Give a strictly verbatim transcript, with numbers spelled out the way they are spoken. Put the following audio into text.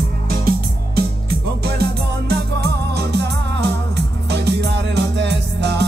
Con quella gonna corta mi fai girare la testa.